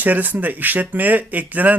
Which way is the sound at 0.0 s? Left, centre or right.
Right.